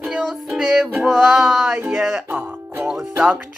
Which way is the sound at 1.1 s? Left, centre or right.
Centre.